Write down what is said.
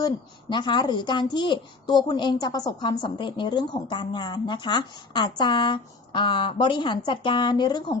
นนะคะ หรือการที่ตัวคุณเองจะประสบความสำเร็จในเรื่องของการงานนะคะ อาจจะ บริหารจัดการในเรื่องของ